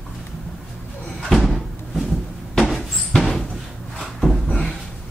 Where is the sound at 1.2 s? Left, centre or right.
Centre.